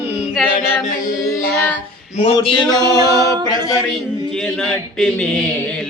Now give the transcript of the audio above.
గడమెల్ల మూర్తిలో ప్రసరించినట్టి మేలు.